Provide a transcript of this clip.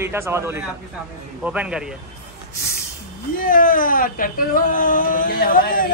Litre, 2.25 litre. Open करिए। ये।